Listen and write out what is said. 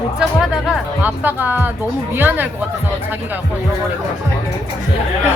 못 자고 하다가 아빠가 너무 미안할 것 같아서 자기가 여권 잃어버린 거.